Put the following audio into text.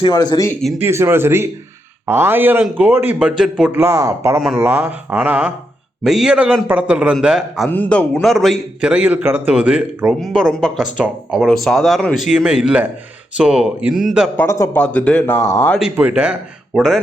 சினிமாவிலும் சரி, இந்திய சினிமாவிலும் சரி, 1000 கோடி பட்ஜெட் போட்டுலாம் படம் பண்ணலாம். ஆனால் மெய்யழகன் படத்தில் இருந்த அந்த உணர்வை திரையில் கடத்துவது ரொம்ப ரொம்ப கஷ்டம். அவ்வளோ சாதாரண விஷயமே இல்லை. ஸோ இந்த படத்தை பார்த்துட்டு நான் ஆடி போயிட்டேன். உடனே.